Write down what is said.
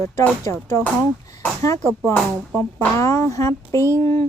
Rau caum rau hoob, hab kaus poom poom pauv hab peeb.